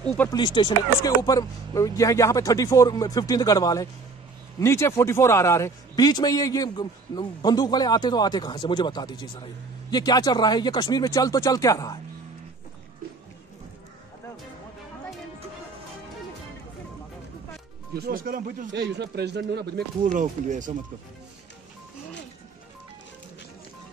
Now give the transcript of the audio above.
ऊपर police station है, उसके ऊपर यहाँ पे 34 15 गढ़वाल है, नीचे 44 RR है, बीच में ये बंदूक वाले आते तो आते कहाँ से, मुझे बता दीजिए जरा। ये क्या चल रहा है? ये कश्मीर में चल तो चल क्या रहा है? प्रेसिडेंट। फूल रहो ऐसा मतलब।